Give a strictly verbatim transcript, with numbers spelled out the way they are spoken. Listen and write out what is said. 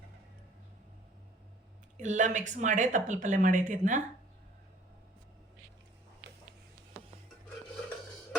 ಎಲ್ಲ ಮಿಕ್ಸ್ ಮಾಡೇ ತಪ್ಪಲು ಪಲ್ಯ ಮಾಡೈತಿ ಇದನ್ನ.